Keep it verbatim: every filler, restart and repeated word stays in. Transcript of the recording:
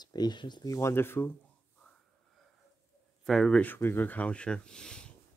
Spaciously wonderful. Very rich Uyghur culture.